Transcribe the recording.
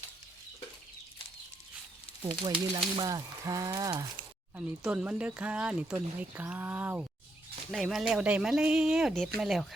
ปลูกไว้อยู่หลังบ้านค่ะ อันนี้ต้นมันเด้อค่ะนี่ต้นใบกาว ได้มาแล้วได้มาแล้วเด็ดมาแล้วค่ะ